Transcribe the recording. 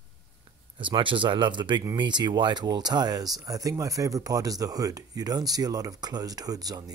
As much as I love the big meaty white wall tires, I think my favorite part is the hood. You don't see a lot of closed hoods on